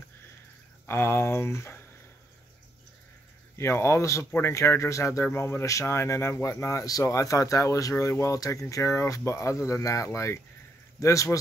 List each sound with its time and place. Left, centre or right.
0.8 s a man's voice: left
3.5 s a man's voice: left